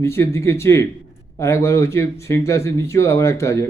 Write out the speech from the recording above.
নিচের দিকে চেয়ে, আর একবার হচ্ছে সেন্ট ক্লাসের নিচেও আবার একটা আছে।